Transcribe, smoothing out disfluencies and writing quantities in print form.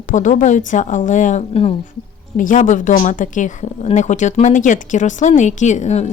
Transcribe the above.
Подобаються, але, ну, я би вдома таких не хотіла. От в мене є такі рослини, які